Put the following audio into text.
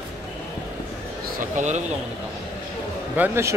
Sakaları bulamadık ama. Ben de.